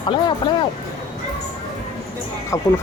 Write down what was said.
พอแล้วพอแล้ว ขอบคุณ